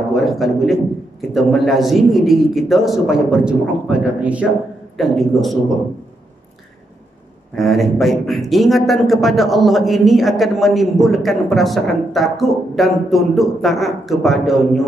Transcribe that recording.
Apalah kalau boleh kita melazimi diri kita supaya berjemaah pada Isyak dan juga subuh. Baik. Ingatan kepada Allah ini akan menimbulkan perasaan takut dan tunduk taat kepadanya.